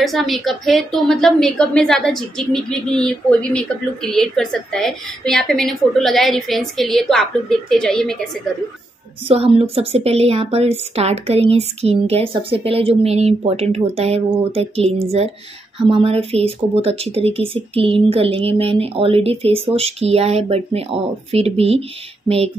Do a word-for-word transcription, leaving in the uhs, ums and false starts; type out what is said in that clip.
सा मेकअप है, तो मतलब मेकअप में ज़्यादा झिकझिक मिकमिक नहीं है, कोई भी makeup look create कर सकता है। तो यहाँ पे मैंने फ़ोटो लगाया रेफरेंस के लिए, तो आप लोग देखते जाइए मैं कैसे कर रही हूँ। सो, हम लोग सबसे पहले यहाँ पर स्टार्ट करेंगे स्किन केयर। सबसे पहले जो मेन इंपॉर्टेंट होता है वो होता है क्लींजर। हम हमारे फेस को बहुत अच्छी तरीके से क्लीन कर लेंगे। मैंने already face wash किया है, बट मैं फिर भी मैं एक।